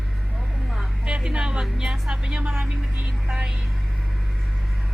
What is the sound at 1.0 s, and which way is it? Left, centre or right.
Speech, centre.